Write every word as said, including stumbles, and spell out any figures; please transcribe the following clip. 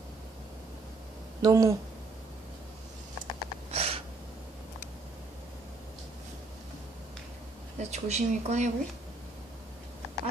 너무 조심히 꺼내고.